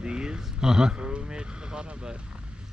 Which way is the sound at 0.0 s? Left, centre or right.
Right.